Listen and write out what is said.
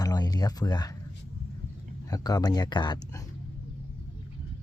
อร่อยเหลือเฟือ แล้วก็บรรยากาศ